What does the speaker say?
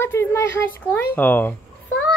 What is my high score? Oh.